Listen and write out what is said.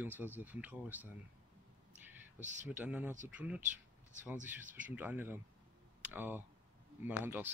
Beziehungsweise vom Traurigsein. Was es miteinander zu tun hat, das fragen sich jetzt bestimmt einige. Aber mal Hand aufs